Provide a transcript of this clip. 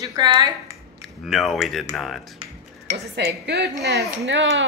Did you cry? No, we did not. What's it say? Goodness, no.